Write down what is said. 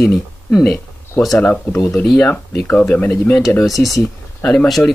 Nne, kosa la kutohudhuria vikao vya management ya dayosisi na halmashauri.